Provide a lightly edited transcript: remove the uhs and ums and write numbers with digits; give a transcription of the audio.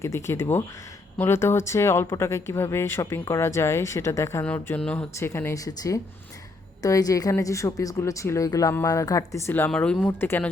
দেখিয়ে দিব। মূলত হচ্ছে অল্প টাকায় কীভাবে শপিং করা যায় সেটা দেখানোর জন্য হচ্ছে এখানে এসেছি। তো এই যে এখানে যে শোপিসগুলো ছিল এগুলো আমার ঘাটতি ছিল, আমার ওই মুহূর্তে কেন।